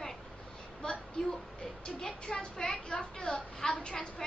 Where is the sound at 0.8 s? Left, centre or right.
Centre.